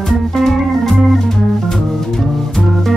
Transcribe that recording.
(no speech)